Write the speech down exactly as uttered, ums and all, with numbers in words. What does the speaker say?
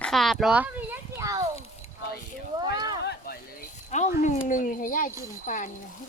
ขาดเหรอ เอาหนึ่งหนึ่งให้ยายกินปลานี่นะ.